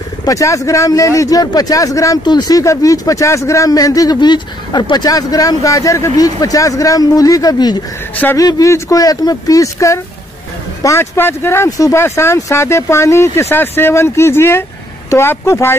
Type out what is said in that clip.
50 ग्राम ले लीजिए और 50 ग्राम तुलसी का बीज, 50 ग्राम मेहंदी का बीज और 50 ग्राम गाजर का बीज, 50 ग्राम मूली का बीज, सभी बीज को एक में पीस कर 5-5 ग्राम सुबह शाम सादे पानी के साथ सेवन कीजिए तो आपको फायदा।